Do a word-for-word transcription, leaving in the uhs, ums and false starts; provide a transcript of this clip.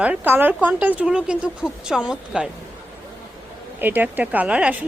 আর colour কন্ট্রাস্টগুলো কিন্তু খুব চমৎকার। এটা একটা কালার আসলে।